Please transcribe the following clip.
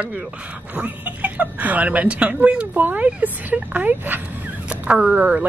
You want a Mentos? Wait, why is it an iPad?